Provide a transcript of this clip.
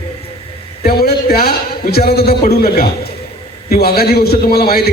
त्यामुळे त्या विचारात आता पडू नका. ती वाघाची गोष्ट तुम्हाला माहिती आहे.